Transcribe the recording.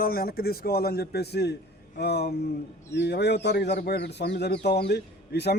వెనక్కి తీసుకోవాలని చెప్పేసి ఈ 20వ తారీఖు జరగబోయే సమ్మె జరుగుతూ ఉంది. ఈ సమ్మె.